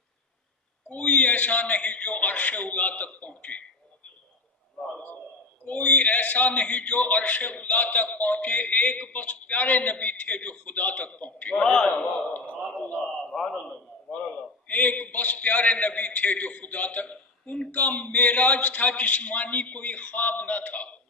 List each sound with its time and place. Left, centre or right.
0.8 s a man's voice: left
4.8 s a sound: centre
5.9 s a man's voice: left
11.6 s a man's voice: centre
12.8 s a man's voice: left
13.2 s a sound: centre
13.5 s a man's voice: centre
14.7 s a man's voice: left